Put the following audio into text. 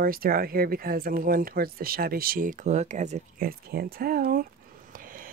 Throughout here because I'm going towards the shabby chic look, as if you guys can't tell.